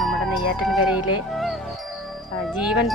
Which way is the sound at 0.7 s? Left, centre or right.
Left.